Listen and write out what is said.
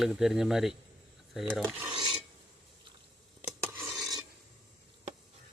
எங்களுக்கு தெரிஞ்ச மாதிரி செய்கிறோம்.